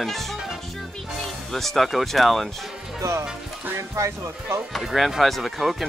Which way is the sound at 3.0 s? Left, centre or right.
Right.